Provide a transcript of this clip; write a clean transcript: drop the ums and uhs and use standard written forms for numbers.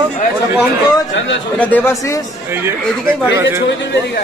ওটা পঙ্কজ, এটা দেবাশিস, এদিকেই বাড়ি।